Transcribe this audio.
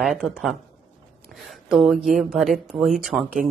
तो था, तो ये भरत वही छौंकेंगे।